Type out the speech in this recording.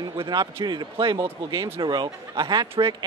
With an opportunity to play multiple games in a row, a hat trick.